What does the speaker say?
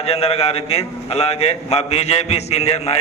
రాజేందర్ గారికి, అలాగే మా బీజేపీ సీనియర్ నాయకులు.